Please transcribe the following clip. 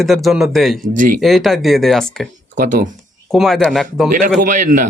জন্য দেই। জি। এইটাই দিয়ে দেই আজকে। কত? কমায় দেন একদম। এটা কমাইয়েন না।